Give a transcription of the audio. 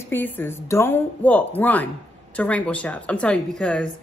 Pieces. Don't walk, run to Rainbow Shops. I'm telling you, because